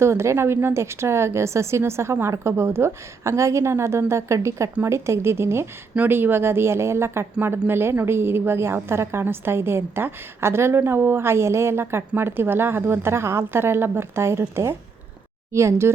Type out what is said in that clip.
ಅಂದರೆ ನಾವು ಇನ್ನೊಂದು ಎಕ್ಸ್ಟ್ರಾ ಸಸಿನೂ ಸಹ ಮಾಡ್ಕೋಬೋದು. ಹಾಗಾಗಿ ನಾನು ಅದೊಂದು ಕಡ್ಡಿ ಕಟ್ ಮಾಡಿ ತೆಗೆದಿದ್ದೀನಿ. ನೋಡಿ, ಇವಾಗ ಅದು ಎಲೆ ಎಲ್ಲ ಕಟ್ ಮಾಡಿದ್ಮೇಲೆ ನೋಡಿ ಇವಾಗ ಯಾವ ಥರ ಕಾಣಿಸ್ತಾ ಇದೆ ಅಂತ. ಅದರಲ್ಲೂ ನಾವು ಆ ಎಲೆ ಎಲ್ಲ ಕಟ್ ಮಾಡ್ತೀವಲ್ಲ, ಅದು ಒಂಥರ ಹಾಲು ಥರ ಎಲ್ಲ ಬರ್ತಾ ಇರುತ್ತೆ. ಈ ಅಂಜೂರ.